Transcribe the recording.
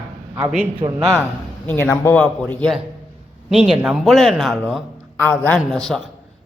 அப்படின்னு சொன்னால் நீங்கள் நம்பவா போகிறீங்க? நீங்கள் நம்பலைன்னாலும் அதுதான் நெசம்.